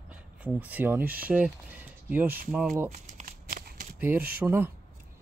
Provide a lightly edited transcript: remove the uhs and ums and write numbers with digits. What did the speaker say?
Funkcioniše. Još malo peršuna.